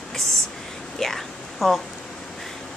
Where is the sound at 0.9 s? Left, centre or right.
Centre.